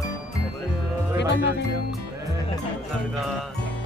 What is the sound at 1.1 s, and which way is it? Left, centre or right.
Music, left.